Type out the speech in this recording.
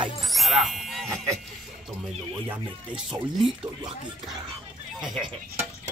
Carajo. Esto me lo voy a meter solito yo aquí, carajo.